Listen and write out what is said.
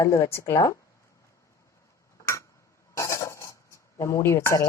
கலந்து வச்சுக்கலாம். இதை மூடி வச்சிடலாம்.